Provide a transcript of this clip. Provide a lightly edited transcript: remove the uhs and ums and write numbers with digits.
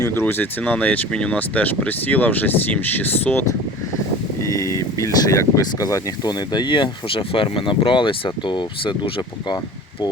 Друзі, ціна на ячмінь у нас теж присіла, вже 7600. І більше, як би сказати, ніхто не дає. Вже ферми набралися, то все дуже поки.